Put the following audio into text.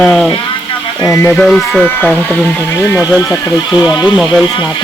Mobiles counter ఉంటుంది. Mobiles అక్కడ ఇచ్చేయాలి. Mobiles not.